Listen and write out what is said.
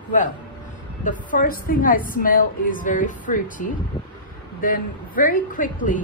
Well, the first thing I smell is very fruity. Then very quickly